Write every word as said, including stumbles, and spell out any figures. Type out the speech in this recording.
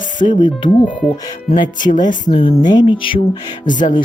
Сили духу над тілесною неміччю залишилися.